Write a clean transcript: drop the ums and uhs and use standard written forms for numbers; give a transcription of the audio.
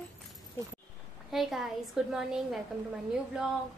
Hey guys, good morning, welcome to my new vlog.